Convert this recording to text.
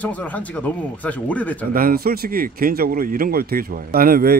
청소를 한 지가 너무 사실 오래됐잖아요. 나는 솔직히 개인적으로 이런 걸 되게 좋아해. 나는 왜